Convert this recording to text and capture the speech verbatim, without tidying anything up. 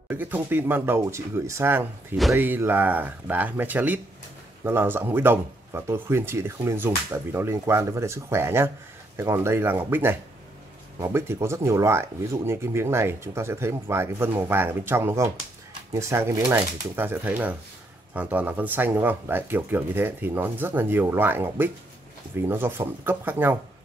Với cái thông tin ban đầu chị gửi sang thì đây là đá Mechalit, nó là dạng mũi đồng và tôi khuyên chị thì không nên dùng tại vì nó liên quan đến vấn đề sức khỏe nhá. Thế còn đây là ngọc bích này. Ngọc bích thì có rất nhiều loại, ví dụ như cái miếng này chúng ta sẽ thấy một vài cái vân màu vàng ở bên trong đúng không? Nhưng sang cái miếng này thì chúng ta sẽ thấy là hoàn toàn là vân xanh đúng không? Đấy, kiểu kiểu như thế thì nó rất là nhiều loại ngọc bích vì nó do phẩm cấp khác nhau.